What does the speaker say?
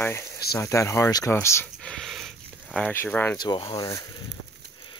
It's not that hard because I actually ran into a hunter.